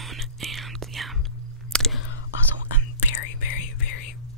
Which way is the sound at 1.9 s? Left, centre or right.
Left.